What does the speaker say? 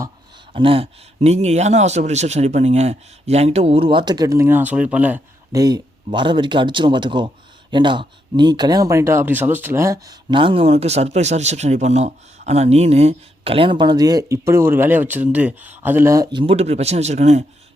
அண்ணா நீங்கள் ஏன்னா அவசரப்பட்டு ரிசப்ஷன் ரெடி பண்ணீங்க? என்கிட்ட ஒரு வார்த்தை கேட்டிருந்தீங்கன்னா நான் சொல்லியிருப்பேன்ல. டேய் வர வரைக்கும் அடிச்சிடும் பார்த்துக்கோ. ஏண்டா நீ கல்யாணம் பண்ணிட்டா அப்படின்னு சந்தோஷத்தில் நாங்கள் உனக்கு சர்ப்ரைஸாக ரிசப்ஷன் ரெடி பண்ணோம். ஆனால் நீனு கல்யாணம் பண்ணதையே இப்படி ஒரு வேலையை வச்சுருந்து அதில் இம்புட்டு பெரிய பிரச்சனை வச்சுருக்கேன்னு.